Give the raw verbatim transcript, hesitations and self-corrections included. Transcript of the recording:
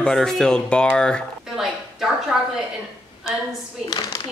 Butter-filled bar. They're like dark chocolate and unsweetened.